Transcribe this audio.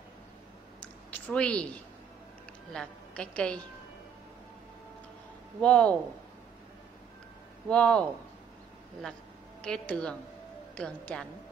Tree là cái cây. Wall, wall là cái tường, tường chắn.